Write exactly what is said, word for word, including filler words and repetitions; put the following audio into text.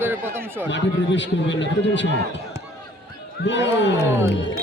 প্রথম শট। মাঠে প্রবেশ করবেন না। প্রথম শট, গোল।